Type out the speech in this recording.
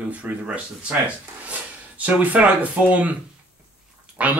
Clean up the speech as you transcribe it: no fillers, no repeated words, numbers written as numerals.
Go through the rest of the test. So we fill out the form.